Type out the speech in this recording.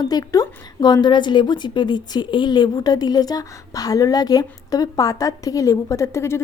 মধ্যে একটু গন্ধরাজ লেবু চিপে দিচ্ছি। এই লেবুটা দিলে যা ভালো লাগে, তবে পাতার থেকে, লেবু পাতার থেকে যদি।